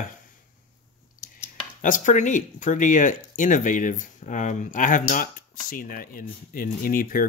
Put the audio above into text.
That's pretty neat, pretty innovative. I have not seen that in any pair.